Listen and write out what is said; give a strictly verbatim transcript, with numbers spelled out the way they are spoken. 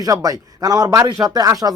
হিসাব ভাই, কারণ আমার বাড়ির সাথে আসা।